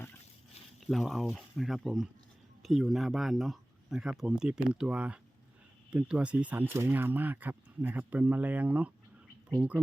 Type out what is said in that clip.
เราเอานะครับผม ที่อยู่หน้าบ้านเนาะนะครับ ผมที่เป็นตัวสีสันสวยงามมากครับนะครับ เป็นแมลงเนาะ ผมก็